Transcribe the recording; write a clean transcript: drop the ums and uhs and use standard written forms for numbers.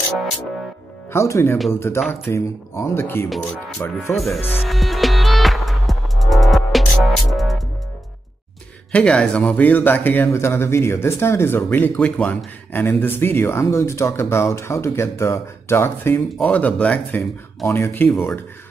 How to enable the dark theme on the keyboard. But before this, hey guys, I'm Avil back again with another video. This time it is a really quick one, and in this video I'm going to talk about how to get the dark theme or the black theme on your keyboard.